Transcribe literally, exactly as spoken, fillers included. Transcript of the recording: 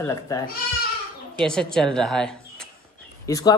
लगता है कैसे चल रहा है। इसको आप।